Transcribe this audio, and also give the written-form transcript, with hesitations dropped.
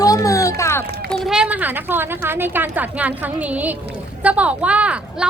ร่วมมือกับกรุงเทพมหานครนะคะ ในการจัดงานครั้งนี้ จะบอกว่าเรา